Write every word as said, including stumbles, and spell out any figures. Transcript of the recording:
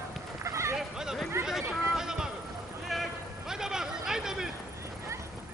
Weitermachen, weitermachen, weitermachen! Weitermachen, rein damit!